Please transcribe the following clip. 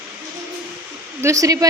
दुसरी पण.